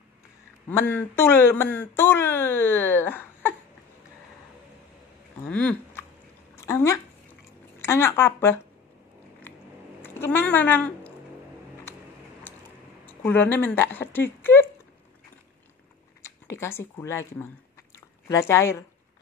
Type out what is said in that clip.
Mentul, mentul. Enak. Enak kabeh. Iki memang gulanya minta sedikit. Dikasih gula iki mang. Gula cair.